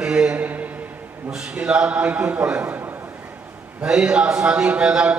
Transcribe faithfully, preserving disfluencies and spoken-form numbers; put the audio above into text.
मुश्किलात में क्यों पड़े भाई? आसानी पैदा।